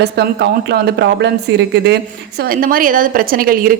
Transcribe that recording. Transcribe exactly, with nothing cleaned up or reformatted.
Sperm கவுண்ட்டில் வந்து problems இருக்குது. So இந்த மாதிரி ஏதாவது பிரச்சனைகள் இருக்குது.